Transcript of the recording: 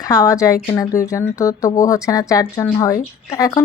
খাওয়া যায় কিনা দুইজন, তো তবুও হচ্ছে না, চারজন হয়। তো এখন।